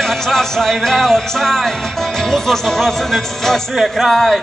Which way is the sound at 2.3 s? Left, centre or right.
Centre.